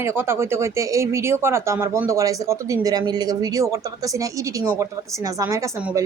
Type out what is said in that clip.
কথা কইতে কইতে এই ভিডিও করা তো আমার বন্ধ করাইছে। কতদিন ধরে আমি লেগে ভিডিও করতে পারতেছি না, এডিটিংও করতে পারতেছি না, জামাইয়ের কাছে মোবাইল।